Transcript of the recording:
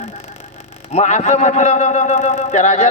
मग असं म्हटलं त्या राजाला.